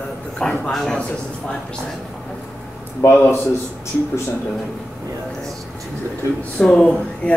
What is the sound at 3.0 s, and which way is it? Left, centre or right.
Speech, left.